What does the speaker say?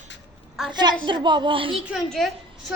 Arkadaşlar Baba. İlk önce.